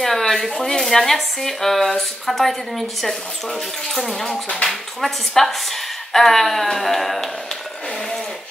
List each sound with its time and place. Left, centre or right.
0.0 s speech: centre
3.9 s speech: centre
4.3 s speech: left
4.6 s speech: centre